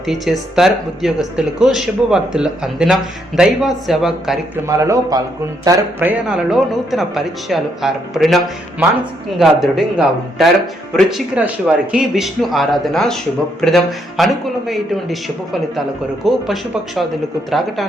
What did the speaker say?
చేస్తారు. ఉద్యోగస్తులకు శుభవార్తలు అందిన దైవ సేవా కార్యక్రమాలలో పాల్గొంటారు. ప్రయాణాలలో నూతన పరిచయాలు ఏర్పడిన మానసికంగా దృఢంగా ఉంటారు. వృశ్చిక రాశి వారికి విష్ణు ఆరాధన శుభప్రదం. అనుకూలమైనటువంటి శుభ ఫలితాల కొరకు పశుపక్షాదులకు త్రాగటానికి.